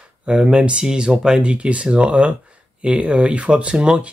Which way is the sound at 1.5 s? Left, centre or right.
Right.